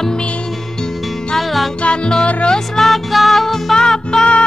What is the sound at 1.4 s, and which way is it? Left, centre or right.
Music, centre.